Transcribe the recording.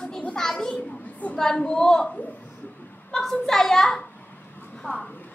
Ibu tadi? Bukan, Bu. Maksud saya, Apa?